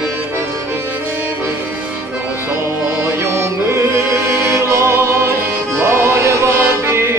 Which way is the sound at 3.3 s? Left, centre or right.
Right.